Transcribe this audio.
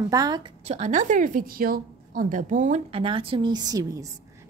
Back to another video on the bone anatomy series.